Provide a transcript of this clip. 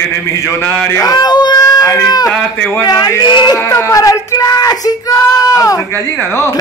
Viene Millonario. ¡Ah, bueno! Alistate, buena ¡Me alisto para el clásico! Ah, usted es gallina, ¿no?